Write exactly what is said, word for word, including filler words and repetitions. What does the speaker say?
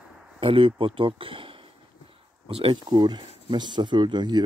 Előpatak, az egykor messze földön híres.